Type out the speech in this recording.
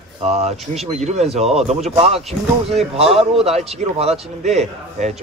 중심을 이루면서 너무 좋고, 김동욱 선생님 바로 날치기로 받아치는데,